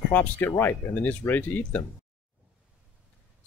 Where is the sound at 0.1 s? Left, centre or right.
Left.